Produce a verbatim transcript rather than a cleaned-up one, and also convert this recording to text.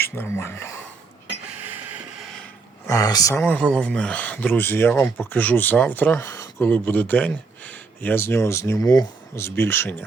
Нормально. А саме головне, друзі, я вам покажу завтра, коли буде день, я з нього зніму збільшення.